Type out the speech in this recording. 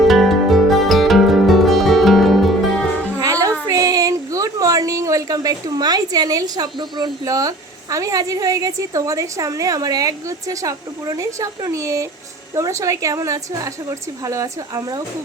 Hello friend, good morning, welcome back to my channel Swapnopuron blog. আমি হাজির হয়ে গেছি তোমাদের সামনে আমার একগুচ্ছ স্বপ্নপূরণের স্বপ্ন নিয়ে। তোমরা সবাই কেমন আছো? আশা করছি ভালো আছো। আমরাও খুব